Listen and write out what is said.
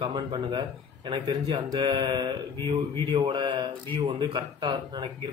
Comment பண்ணுங்கள். எனக்கு தெரிஞ்சு அந்த வீடியோவோட வியூ வந்து கரெக்டாக எனக்கு.